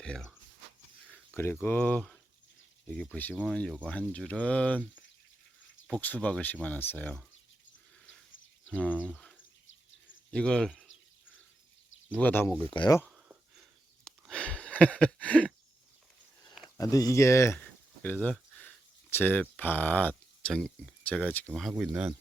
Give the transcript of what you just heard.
돼요. 그리고 여기 보시면 요거 한 줄은 복수박을 심어 놨어요. 이걸 누가 다 먹을까요? 근데 이게 그래서 제 밭, 제가 지금 하고 있는.